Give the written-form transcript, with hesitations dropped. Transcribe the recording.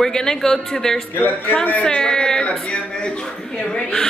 We're gonna go to their school concert.